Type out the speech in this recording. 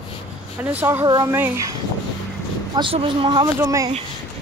And it's Haramay. My sub is Muhammad Omay.